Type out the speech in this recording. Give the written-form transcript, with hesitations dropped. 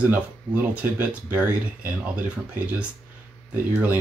There's enough little tidbits buried in all the different pages that you really